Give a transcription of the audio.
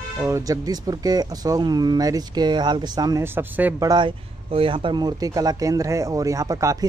और जगदीशपुर के अशोक मैरिज के हॉल के सामने सबसे बड़ा और यहाँ पर मूर्ति कला केंद्र है और यहाँ पर काफ़ी।